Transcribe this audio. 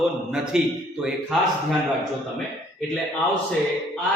નથી, તો એ ખાસ ધ્યાન રાખજો તમે. એટલે આવશે.